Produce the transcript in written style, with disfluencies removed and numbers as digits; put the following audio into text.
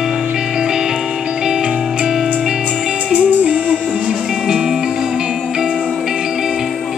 (no speech)